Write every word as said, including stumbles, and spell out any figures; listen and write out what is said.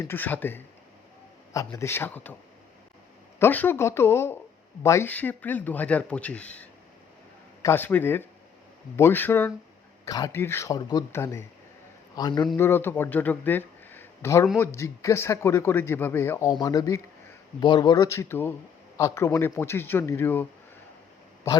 ইন্টুর সাথে আপনাদের স্বাগত। দর্শক, গত বাইশে এপ্রিল দু হাজার পঁচিশ কাশ্মীরের বৈসরন ঘাটির স্বর্গোদ্যানে আনন্দরত পর্যটকদের ধর্ম জিজ্ঞাসা করে করে যেভাবে অমানবিক বর্বরোচিত আক্রমণে পঁচিশ জন নিরীহ।